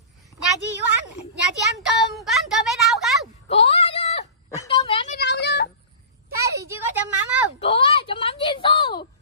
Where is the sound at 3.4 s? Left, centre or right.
Left.